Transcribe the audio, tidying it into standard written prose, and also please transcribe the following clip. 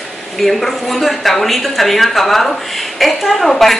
Bien profundo, está bonito, está bien acabado. Esta ropa.